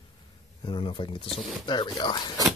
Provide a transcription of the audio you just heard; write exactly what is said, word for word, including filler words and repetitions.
I don't know if I can get this open. There we go.